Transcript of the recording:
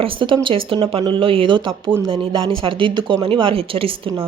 ప్రస్తుతం చేస్తున్న పనుల్లో ఏదో తప్పు ఉందని, దాన్ని సరిదిద్దుకోమని వారు హెచ్చరిస్తున్నారు.